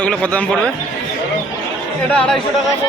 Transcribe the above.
এগুলো কত দাম পড়বে? এটা 250 টাকা।